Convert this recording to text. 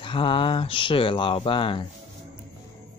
他是老板。